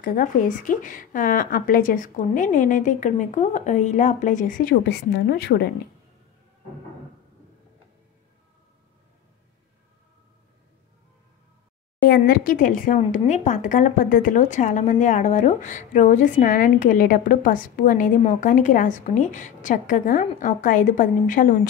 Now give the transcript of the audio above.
చక్కగా ఫేస్కి అప్లై చేసుకోండి. నేనైతే ఇక్కడ మీకు ఇలా అప్లై చేసి చూపిస్తున్నాను చూడండి. మీ అందరికీ తెలిసే ఉంటుంది, పాతకాల పద్ధతిలో చాలామంది ఆడవారు రోజు స్నానానికి వెళ్ళేటప్పుడు పసుపు అనేది ముఖానికి రాసుకుని చక్కగా ఒక 5-10 నిమిషాలు.